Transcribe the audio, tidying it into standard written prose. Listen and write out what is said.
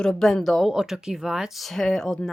Które będą oczekiwać od nas.